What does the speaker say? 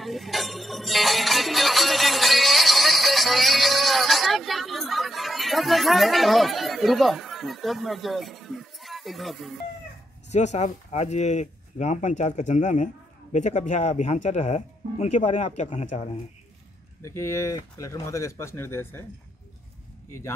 रुका एक minute. CO साहब, आज ग्राम पंचायत कचंदा में बेचक अभियान चल रहा है, उनके बारे में आप क्या कहना चाह रहे हैं? देखिए, ये कलेक्टर महोदय का स्पष्ट निर्देश है कि।